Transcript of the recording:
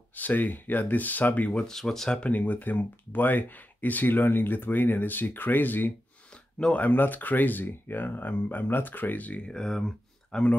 Say, yeah, this Sabih, what's happening with him? Why is he learning Lithuanian? Is he crazy? No, I'm not crazy. Yeah, I'm not crazy. I'm an